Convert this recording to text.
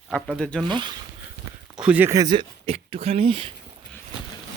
আপনাদের জন্য খুঁজে খুঁজে একটুখানি।